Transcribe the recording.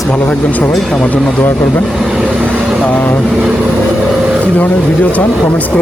ভালো থাকবেন সবাই, আমার জন্য দোয়া করবেন। আর কী ধরনের ভিডিও চান কমেন্টস করে।